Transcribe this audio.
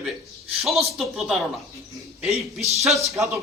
সমস্ত প্রতারণা, এই বিশ্বাসঘাতক।